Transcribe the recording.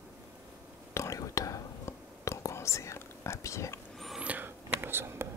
Dans les hauteurs, donc on s'est habillé. Nous nous sommes.